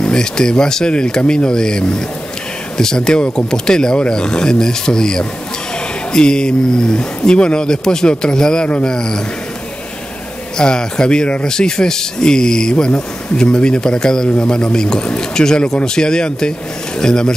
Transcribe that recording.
Va a ser el camino de Santiago de Compostela ahora, en estos días. Y bueno, después lo trasladaron a Javier Arrecifes y bueno, yo me vine para acá a darle una mano a Mingo. Yo ya lo conocía de antes, en la